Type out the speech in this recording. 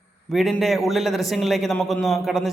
വീടിന്റെ ഉള്ളിലെ ദൃശ്യങ്ങളിലേക്ക് നമുക്കൊന്ന് കടന്നു.